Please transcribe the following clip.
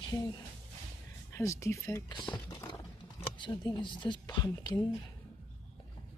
Has defects. So I think it's this pumpkin.